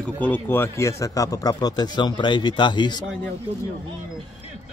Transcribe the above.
Colocou aqui essa capa para proteção, para evitar risco. Painel todo novinho.